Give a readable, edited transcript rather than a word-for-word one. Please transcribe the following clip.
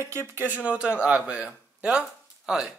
Kip, cashewnoten en aardbeien. Ja? Allee.